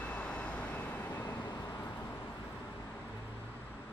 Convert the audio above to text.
(no speech)